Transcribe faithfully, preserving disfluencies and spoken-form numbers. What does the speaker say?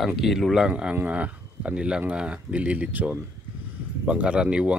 Ang kilo lang ang uh, kanilang uh, nililitson. Pangkaraniwang.